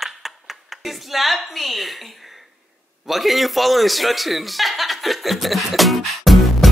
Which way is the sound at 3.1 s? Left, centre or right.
Centre.